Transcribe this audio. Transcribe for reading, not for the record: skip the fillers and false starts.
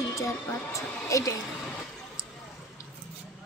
4, 5, 6, এইটাই।